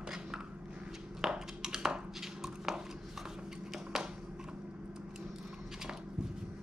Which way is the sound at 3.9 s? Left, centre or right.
Centre.